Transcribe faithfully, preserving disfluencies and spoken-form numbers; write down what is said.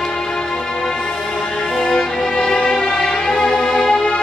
(no speech)